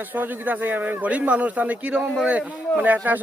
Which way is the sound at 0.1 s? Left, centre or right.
Right.